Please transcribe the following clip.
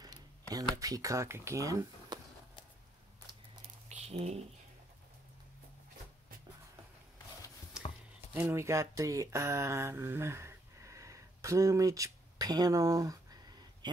And the peacock again. Okay. Then we got the plumage panel.